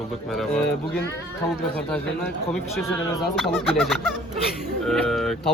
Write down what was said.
Bulduk, merhaba. Bugün tavuk röportajlarına komik bir şey söylemeniz lazım. Tavuk gülecek.